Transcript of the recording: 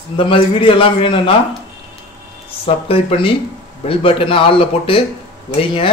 இந்த மாதிரி வீடியோலாம் வேணும்னா சப்ஸ்கிரைப் பண்ணி பெல் பட்டனை ஆலில் போட்டு வைங்க.